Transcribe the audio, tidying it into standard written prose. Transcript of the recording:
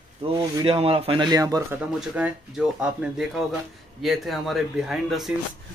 तो वीडियो हमारा फाइनली यहाँ पर ख़त्म हो चुका है। जो आपने देखा होगा ये थे हमारे behind the scenes.